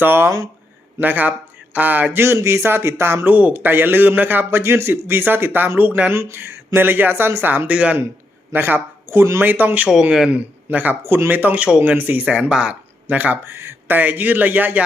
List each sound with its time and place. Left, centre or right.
0.0 s a man's voice: right
2.2 s speech: right
3.2 s a man's voice: right
7.7 s a man's voice: centre
8.5 s speech: right
9.4 s a man's voice: right
10.0 s a man's voice: centre
13.1 s a man's voice: right
13.4 s a man's voice: right